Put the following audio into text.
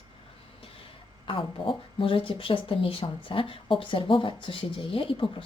Albo możecie przez te miesiące obserwować, co się dzieje i po prostu.